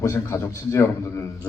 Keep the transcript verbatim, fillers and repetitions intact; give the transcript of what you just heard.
보신 가족, 친지 여러분들.